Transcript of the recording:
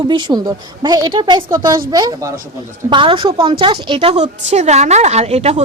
খুবই সুন্দর। ভাই, এটার প্রাইস কত আসবে? 1250 টাকা। 1250। এটা হচ্ছে রানার আর এটা।